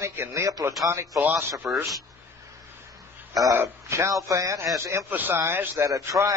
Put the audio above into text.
And Neoplatonic philosophers, Chalfant has emphasized that a